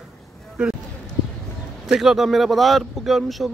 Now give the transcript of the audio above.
Tekrardan merhabalar. Bu görmüş olduğunuz